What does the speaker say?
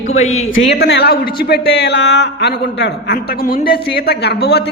ఎక్కువయ్యి సీతను ఎలా విడిచిపెట్టేలా అనుకుంటాడు. అంతకు ముందే సీత గర్భవతి.